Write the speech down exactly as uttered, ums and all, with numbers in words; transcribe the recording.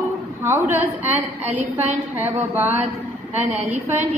How does an elephant have a bath? An elephant.